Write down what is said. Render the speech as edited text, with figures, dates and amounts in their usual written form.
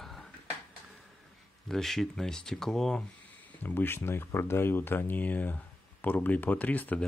Защитное стекло. Обычно их продают они по рублей по 300,